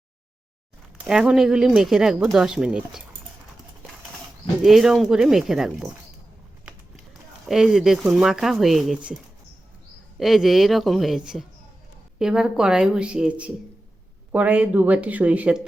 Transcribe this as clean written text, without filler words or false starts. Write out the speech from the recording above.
এখন এগুলি মেখে রাখবো 10 মিনিট। এইরকম করে মেখে রাখবো। এই যে দেখুন মাখা হয়ে গেছে, এই যে এইরকম হয়েছে। এবার কড়াই বসিয়েছি। কড়াইয়ে 2 বাটি সরিষার।